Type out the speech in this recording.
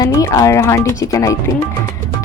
R handi chicken I think.